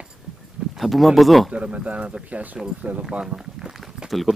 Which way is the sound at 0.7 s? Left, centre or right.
Centre.